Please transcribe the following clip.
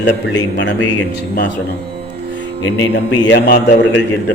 பிள்ளையின் மனமே என் சிம்மாசனம். என்னை நம்பி ஏமாந்தவர்கள் என்ற